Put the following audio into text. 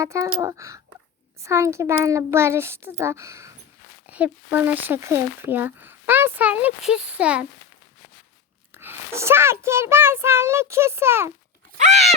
Zaten o sanki benimle barıştı da hep bana şaka yapıyor. Ben seninle küsüm. Şakir, ben seninle küsüm.